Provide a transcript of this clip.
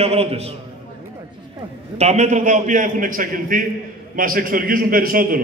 Αγρότες. Τα μέτρα τα οποία έχουν εξαγγελθεί μας εξοργίζουν περισσότερο.